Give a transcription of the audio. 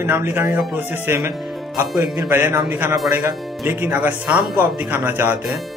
नाम लिखाने का प्रोसेस सेम है, आपको एक दिन पहले नाम लिखाना पड़ेगा। लेकिन अगर शाम को आप दिखाना चाहते हैं।